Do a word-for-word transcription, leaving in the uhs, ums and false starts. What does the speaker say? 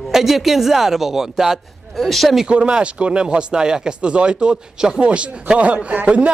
Egyébként zárva van, tehát semmikor máskor nem használják ezt az ajtót, csak most, hogy ne.